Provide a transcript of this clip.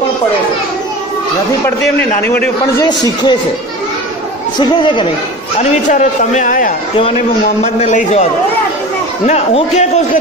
પણ પડે છે, નથી પડતી એમની નાની મોટી, પણ જે શીખે છે, શીખે છે કે નહીં? અને વિચારે તમે આયા કે મને મોહમ્મદને લઈ જવા દો. ના, હું ક્યાં કહું છું કે.